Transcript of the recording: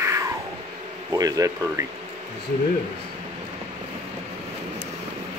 Boy, is that pretty. Yes, it is.